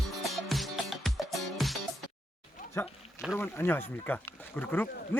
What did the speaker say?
자, 여러분 안녕하십니까? 그룹그룹.